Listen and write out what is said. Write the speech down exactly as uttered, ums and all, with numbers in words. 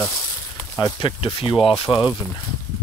I've picked a few off of and.